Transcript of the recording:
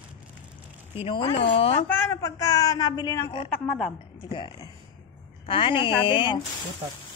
Pinuno. Paano pagka nabili ng utak, madam? Tiga. Ano sinasabi mo? Kanin. Utak.